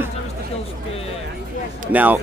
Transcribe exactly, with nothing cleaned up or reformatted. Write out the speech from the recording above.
Now,